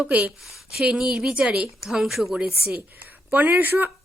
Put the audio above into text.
সে নির্বিচারে ধ্বংস করেছে। 1500।